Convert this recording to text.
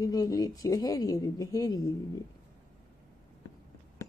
Elletiyor her yerini, her yerini.